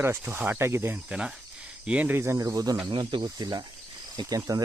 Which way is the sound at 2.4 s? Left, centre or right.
Right.